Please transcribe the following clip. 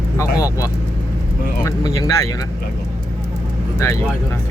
เอาออกบ่ เออออก มันยังได้อยู่นะ ได้อยู่ ได้อยู่นะ